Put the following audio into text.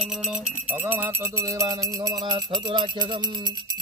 अगमार्थतु देवानङ्गमनार्थतु राक्षसम्।